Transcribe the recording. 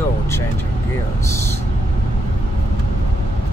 Changing gears.